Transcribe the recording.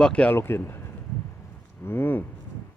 Back here looking.